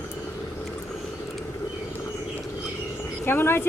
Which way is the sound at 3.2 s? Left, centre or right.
Left.